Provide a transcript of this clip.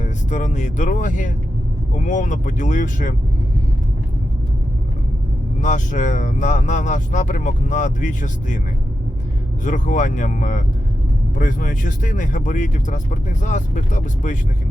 Сторони дороги, умовно поділивши наш напрямок на дві частини з урахуванням проїзної частини, габаритів транспортних засобів та безпечних.